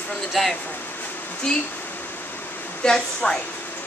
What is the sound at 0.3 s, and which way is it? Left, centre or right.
A woman's voice, centre.